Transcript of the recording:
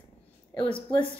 It was blistering.